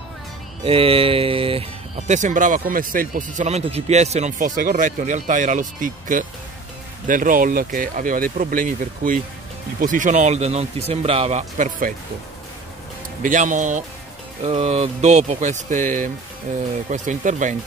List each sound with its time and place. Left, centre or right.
0.7 s speech: right
13.2 s speech: right